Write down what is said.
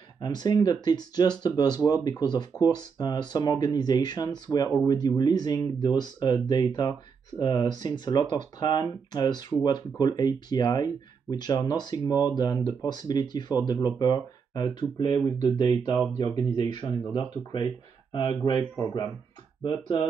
I'm saying that it's just a buzzword because, of course, some organizations were already releasing those data since a lot of time through what we call API, which are nothing more than the possibility for developer to play with the data of the organization in order to create a great program. But